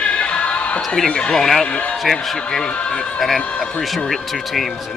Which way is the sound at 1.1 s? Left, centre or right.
Centre.